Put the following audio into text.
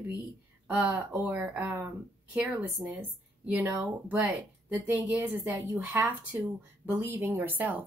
Or carelessness, you know, but the thing is that you have to believe in yourself.